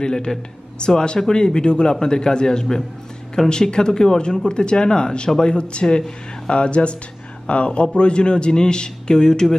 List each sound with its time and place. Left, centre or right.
0.0 s speech: left
6.5 s a man's voice: left